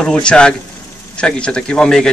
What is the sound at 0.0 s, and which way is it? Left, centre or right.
Speech, centre.